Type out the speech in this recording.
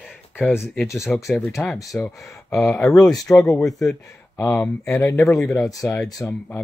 because it just hooks every time. So I really struggle with it, and I never leave it outside. So